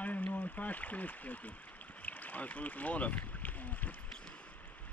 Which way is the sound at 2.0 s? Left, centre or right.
Left.